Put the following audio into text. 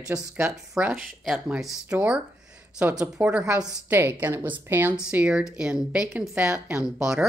Just got fresh at my store. So it's a porterhouse steak, and it was pan-seared in bacon fat and butter.